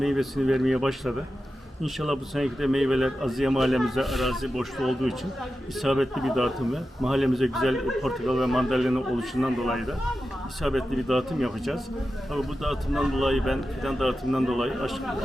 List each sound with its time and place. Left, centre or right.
0.0 s speech: centre